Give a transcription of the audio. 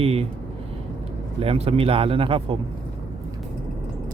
แหลมสมิลาแล้วนะครับผม